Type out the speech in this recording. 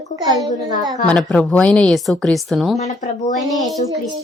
కలుగునుగాక. మన ప్రభు అయిన యేసుక్రీస్తును మన ప్రభు అయిన యేసుక్రీస్తు.